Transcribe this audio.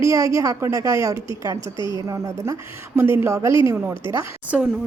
ರೆಡಿಯಾಗಿ ಹಾಕೊಂಡಾಗ ಯಾವ ರೀತಿ ಕಾಣಿಸುತ್ತೆ ಏನು ಅನ್ನೋದನ್ನು ಮುಂದಿನ ವ್ಲಾಗಲ್ಲಿ ನೀವು ನೋಡ್ತೀರಾ. ಸೊ.